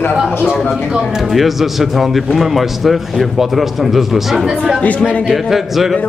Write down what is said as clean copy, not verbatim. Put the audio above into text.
Ես ձեզ հետ հանդիպում եմ այստեղ եւ պատրաստ եմ ձեզ լսելու։ Իսկ մեր Եթե ձեր